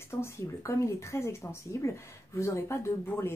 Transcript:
Extensible. Comme il est très extensible, vous n'aurez pas de bourrelet.